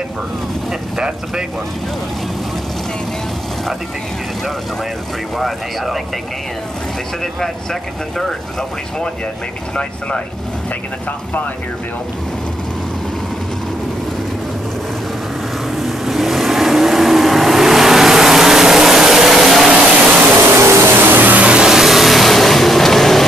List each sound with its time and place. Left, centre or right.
0.9 s speech: centre
15.7 s vehicle: centre
19.7 s a sound: centre
20.1 s a sound: right
20.5 s vehicle: right
21.5 s vehicle: centre